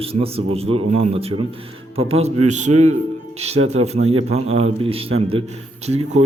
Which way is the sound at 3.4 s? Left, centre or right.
Right.